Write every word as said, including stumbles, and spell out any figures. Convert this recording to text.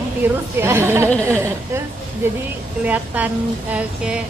Tirus ya. Terus jadi kelihatan eh, kayak.